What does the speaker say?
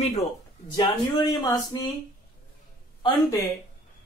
મિત્રો, જાન્યુઆરી માસની અંતે.